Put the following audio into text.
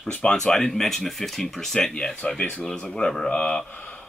Response. So I didn't mention the 15% yet. So I basically was like, whatever.